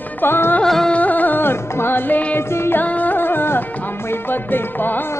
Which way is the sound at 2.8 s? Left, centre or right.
Left.